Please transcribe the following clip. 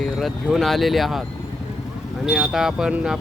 रथ घेऊन आलेले आहात आणि आता आपण.